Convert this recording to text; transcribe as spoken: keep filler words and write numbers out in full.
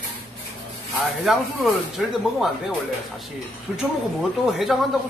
아, 해장술은 절대 먹으면 안 돼요, 원래. 사실. 술 처먹고 뭐 또 해장한다고.